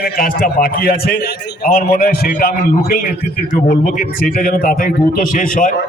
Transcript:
কাজটা বাকি আছে, আমার মনে হয় সেটা আমি লোকাল নেতৃত্বকে বলবো কি সেটা যেন তাড়াতাড়ি দ্রুত শেষ হয়।